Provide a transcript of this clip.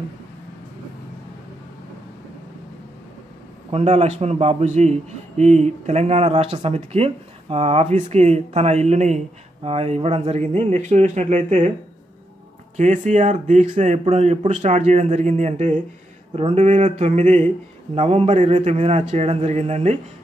కొండా లక్ష్మణ్ బాపూజీ ఈ తెలంగాణ రాష్ట్ర సమితికి ఆఫీస్కి తన ఇల్లుని ఇవ్వడం జరిగింది. నెక్స్ట్ చూసినట్లయితే కేసీఆర్ దీక్ష ఎప్పుడు స్టార్ట్ చేయడం జరిగింది అంటే 2009 నవంబర్ 29న చేయడం జరిగిందండి.